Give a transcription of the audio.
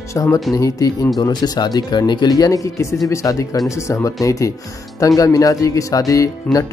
सहमत नहीं थी इन दोनों से शादी करने के लिए, यानी कि किसी से भी शादी करने से सहमत नहीं थी। तंगा मीनाची की शादी नट